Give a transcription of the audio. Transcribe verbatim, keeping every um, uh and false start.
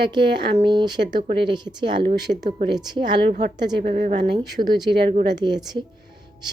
এটাকে আমি সেদ্ধ করে রেখেছি, আলুও সেদ্ধ করেছি। আলুর ভর্তা যেভাবে বানাই, শুধু জিরার গুঁড়া দিয়েছি।